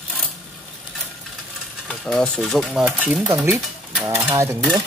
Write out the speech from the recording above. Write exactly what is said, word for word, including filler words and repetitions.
À, sử dụng chín tầng lít và hai tầng đĩa.